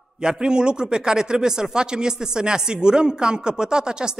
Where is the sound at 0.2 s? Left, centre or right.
Right.